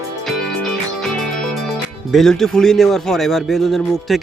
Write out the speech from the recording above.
বেলুনটি ফুলিয়ে নেওয়ার পর এবার বেলুনের মুখ থেকে।